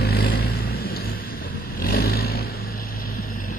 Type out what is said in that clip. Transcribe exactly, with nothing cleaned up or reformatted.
(no speech)